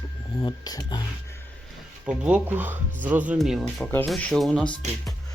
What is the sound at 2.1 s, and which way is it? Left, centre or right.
Speech, centre.